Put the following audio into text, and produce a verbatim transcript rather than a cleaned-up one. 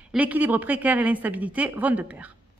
L'équilibre précaire et l'instabilité vont de pair.